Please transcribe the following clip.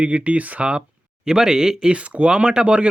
গিরগিটি, সাপ। এবারে এই স্কোয়ামাটা বর্গের